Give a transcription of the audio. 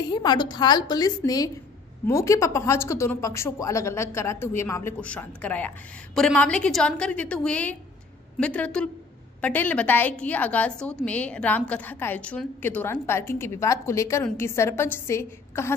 ही माडोथाल police ने मौके पर पहुंचकर दोनों पक्षों को अलग अलग कराते हुए मामले को शांत कराया। पूरे मामले की जानकारी देते हुए मित्र अतुल पटेल ने बताया कि अगासोद में रामकथा का आयोजन के दौरान पार्किंग के विवाद को लेकर उनकी सरपंच से कहा।